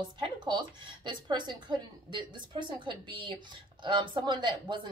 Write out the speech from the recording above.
Pentacles, this person could be someone that wasn't.